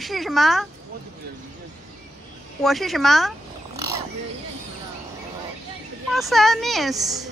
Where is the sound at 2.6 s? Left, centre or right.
Centre.